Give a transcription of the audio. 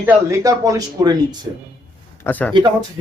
এটা lacquer polish করে নিচ্ছে। আচ্ছা, এটা হচ্ছে।